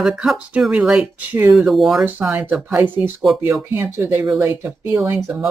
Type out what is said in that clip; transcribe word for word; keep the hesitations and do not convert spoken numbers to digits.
The cups do relate to the water signs of Pisces, Scorpio, Cancer. They relate to feelings, emotions.